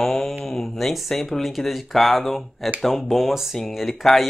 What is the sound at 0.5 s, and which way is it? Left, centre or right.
Speech, centre.